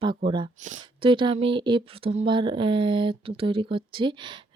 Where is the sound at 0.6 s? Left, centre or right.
Right.